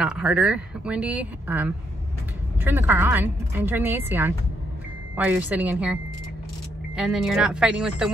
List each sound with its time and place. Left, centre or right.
0.0 s a woman's voice: centre
7.0 s a woman's voice: centre